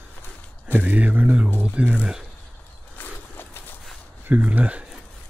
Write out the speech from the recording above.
Rev eller rådyr eller fugler.